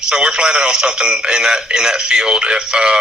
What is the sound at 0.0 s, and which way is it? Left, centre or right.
Speech, centre.